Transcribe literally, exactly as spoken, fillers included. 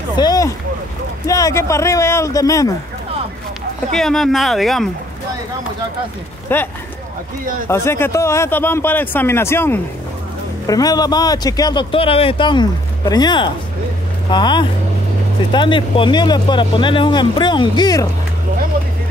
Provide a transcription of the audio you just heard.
Sí, ya aquí para arriba ya de menos. Aquí ya no es nada, digamos. Ya llegamos, ya casi. Sí. Aquí ya. Así es que todas estas van para examinación. Primero las van a chequear al doctor a ver si están preñadas. Sí. Ajá. Si están disponibles para ponerles un embrión, G I R.